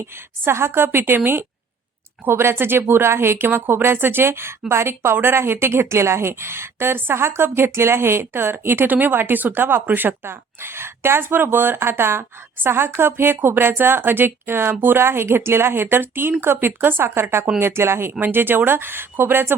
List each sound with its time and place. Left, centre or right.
0.0 s speech: right
10.6 s speech: right
18.1 s speech: right